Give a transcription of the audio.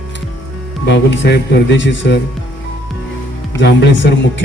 बागुल साहेब, परदेशी सर, जांभळे सर मुख्य.